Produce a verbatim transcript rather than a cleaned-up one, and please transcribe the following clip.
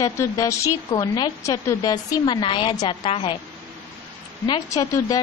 चतुर्दशी को नरक चतुर्दशी मनाया जाता है। नरक चतुर्दशी।